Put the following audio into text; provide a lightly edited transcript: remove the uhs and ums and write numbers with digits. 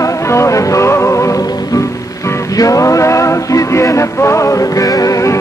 Corazón, llora si tiene por qué.